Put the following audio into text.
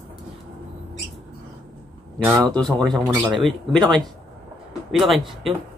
Nautusan ko rin siya kumuha ng barya. Wait, bito coins. Bito coins. Yo.